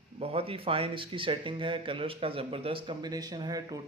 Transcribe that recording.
बहुत ही फाइन इसकी सेटिंग है, कलर्स का ज़बरदस्त कॉम्बिनेशन है।